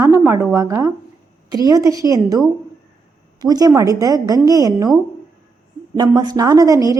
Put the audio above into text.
ಸ್ನಾನ ಮಾಡುವಾಗ ತ್ರಯೋದಶಿಯಂದು ಪೂಜೆ ಮಾಡಿದ ಗಂಗೆಯನ್ನು ನಮ್ಮ ಸ್ನಾನದ ನೀರಿನ.